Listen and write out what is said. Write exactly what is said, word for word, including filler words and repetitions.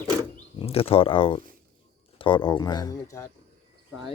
จะถอดเอา ถอดออกมา มันชาร์จสาย